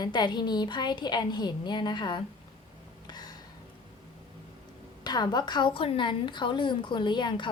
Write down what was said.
แต่ทีนี้ไพ่ที่แอนเห็นเนี่ยนะคะ ถามว่าเขาคนนั้นเขาลืมคุณหรือยังเขา